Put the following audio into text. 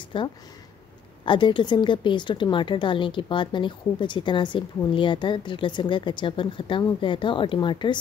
था। अदरक लहसुन का पेस्ट और टमाटर डालने के बाद मैंने खूब अच्छी तरह से भून लिया था। अदरक लहसुन का कच्चापन ख़त्म हो गया था और टमाटर।